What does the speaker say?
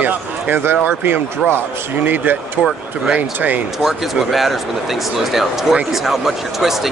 And if that RPM drops, you need that torque to maintain. Torque is what matters when the thing slows down. Torque is how much you're twisting.